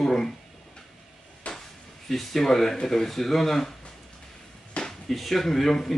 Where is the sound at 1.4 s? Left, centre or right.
Left.